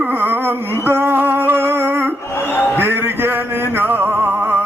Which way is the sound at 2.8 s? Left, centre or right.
Right.